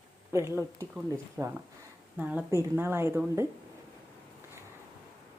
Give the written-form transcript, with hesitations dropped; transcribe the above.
വെള്ളം ഒറ്റിക്കൊണ്ടിരിക്കുകയാണ്. നാളെ പെരുന്നാളായതുകൊണ്ട്.